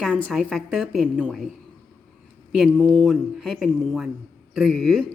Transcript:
การใช้ factor เปลี่ยนหน่วย เปลี่ยนโมลให้เป็นมวล หรือ